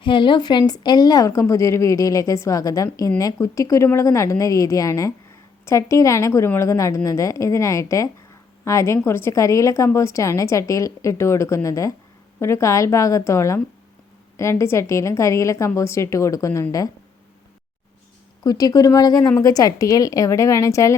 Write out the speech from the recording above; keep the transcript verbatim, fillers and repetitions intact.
Hello friends, എല്ലാവർക്കും പുതിയൊരു വീഡിയോയിലേക്ക് സ്വാഗതം. ഇന്ന് കുറ്റിക്കുരുമുളക് നടുന്ന രീതിയാണ്. ചട്ടിയിലാണ് കുരുമുളക് നടുന്നത്. ഇതിനായിട്ട് ആദ്യം കുറച്ച് കരിയില കമ്പോസ്റ്റാണ് ചട്ടിയിൽ ഇട്ട് കൊടുക്കുന്നത്. ഒരു കാൽ ഭാഗത്തോളം രണ്ട് ചട്ടിയിലും കരിയില കമ്പോസ്റ്റ് ഇട്ട് കൊടുക്കുന്നുണ്ട്. കുറ്റിക്കുരുമുളക് നമുക്ക് ചട്ടിയിൽ എവിടെ വേണമെച്ചാലും.